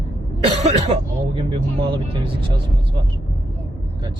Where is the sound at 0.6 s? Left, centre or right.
Right.